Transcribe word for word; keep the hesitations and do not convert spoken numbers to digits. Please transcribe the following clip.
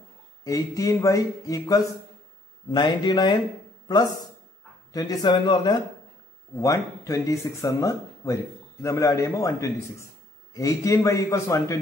Eighteen y equals ninety nine plus twenty seven എന്ന് പറഞ്ഞാൽ one twenty six എന്ന് വരും. ഇത് നമ്മൾ ആഡ് ചെയ്യുമ്പോൾ one twenty six. Eighteen y equals one twenty.